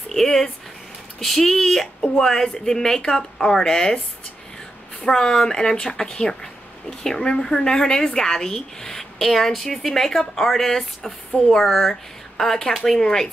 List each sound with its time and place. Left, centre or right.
0.1 s a woman's voice: centre
5.0 s a woman's voice: centre